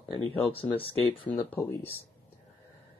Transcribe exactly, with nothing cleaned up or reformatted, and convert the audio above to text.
and he helps him escape from the police.